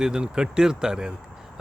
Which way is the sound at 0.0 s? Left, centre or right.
Centre.